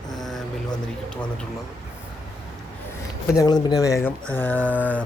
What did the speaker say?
Bill വന്നിട്ടുള്ളത്. അപ്പം ഞങ്ങൾ പിന്നെ വേഗം.